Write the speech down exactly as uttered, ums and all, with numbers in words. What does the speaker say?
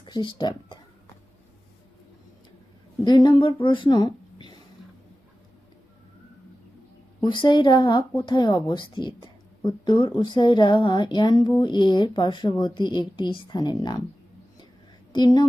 খ্রিস্টাব্দ। দুই নম্বর প্রশ্ন, উসাইরাহা কোথায় অবস্থিত? উত্তর, উসাইরাহা ইয়ানবু এর পার্শ্ববর্তী একটি স্থানের নাম। তিন নম্বর।